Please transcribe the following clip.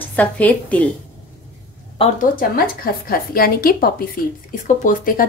सफ़ेद तिल और 2 चम्मच खसखस यानी कि पॉपी सीड्स। इसको पोस्ते का